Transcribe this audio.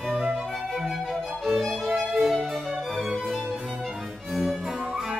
(no speech)